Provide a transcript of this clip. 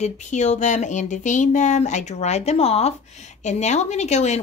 Did peel them and devein them. I dried them off, and now I'm going to go in